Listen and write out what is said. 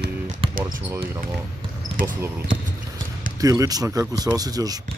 I morat ćemo da odigramo dosta dobru utakmicu. Ti lično kako se osjećaš?